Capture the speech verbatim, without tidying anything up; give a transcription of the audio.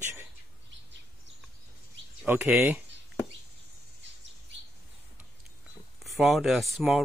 Okay. For the small.